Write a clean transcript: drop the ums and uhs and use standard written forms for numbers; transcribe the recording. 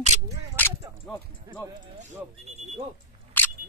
Go, go, go.